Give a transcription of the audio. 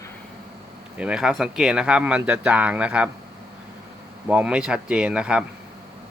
เห็นไหมครับ สังเกตนะครับ มันจะจางนะครับ มองไม่ชัดเจนนะครับ